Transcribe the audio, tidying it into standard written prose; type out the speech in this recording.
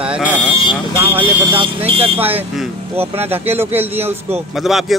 है ना, तो गांव वाले बर्दाश्त नहीं कर पाए, वो अपना ढकेल उकेल दिए उसको। मतलब आपके।